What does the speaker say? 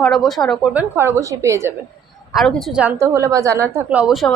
ঘরে বসে অর্ডার করবেন, ঘরে বসে পেয়ে যাবেন। আরও কিছু জানতে হলে বা জানার থাকলে অবশ্যই।